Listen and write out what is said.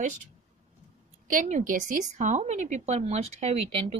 Can you guess how many people must have eaten to?